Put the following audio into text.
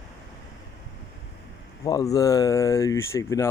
Fazla yüksek bina.